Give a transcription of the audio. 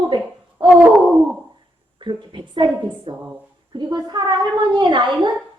500. 오, 그렇게 100살이 됐어. 그리고 사라 할머니의 나이는